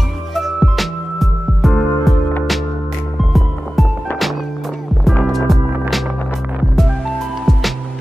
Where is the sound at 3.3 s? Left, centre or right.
Centre.